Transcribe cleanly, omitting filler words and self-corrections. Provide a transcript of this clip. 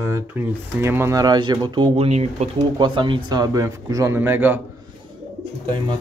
Tu nic nie ma na razie, bo tu ogólnie mi potłukła samica, byłem wkurzony mega. Tutaj ma.